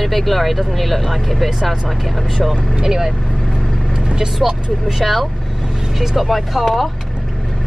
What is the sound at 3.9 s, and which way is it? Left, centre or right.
Speech, right.